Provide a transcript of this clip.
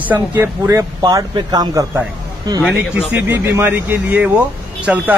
जिस्म के पूरे पार्ट पे काम करता है, यानी किसी भी बीमारी के लिए वो चलता।